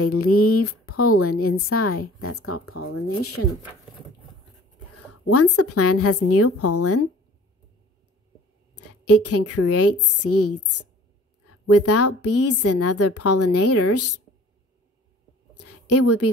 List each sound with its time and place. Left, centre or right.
0.0 s speech: left
4.9 s speech: left
8.7 s a woman's voice: left
15.5 s a sound: left